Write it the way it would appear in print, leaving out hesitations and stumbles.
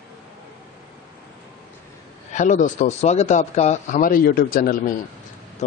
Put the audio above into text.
Hello दोस्तों, स्वागत है आपका हमारे YouTube channel में। तो